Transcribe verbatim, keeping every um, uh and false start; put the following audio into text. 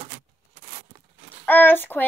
Earthquake.